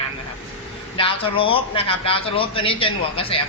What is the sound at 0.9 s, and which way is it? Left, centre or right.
A man's voice, centre.